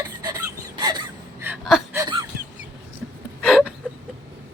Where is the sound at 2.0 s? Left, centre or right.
Centre.